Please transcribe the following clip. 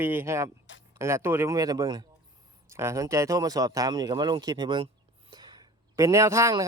ปีนะครับนั่นแหละตู้ที่ผมเฮ็ดให้เบิ่งนะ สนใจโทรมาสอบถามนี่ก็มาลงคลิปให้เบิ่ง เป็นแนวทางนะ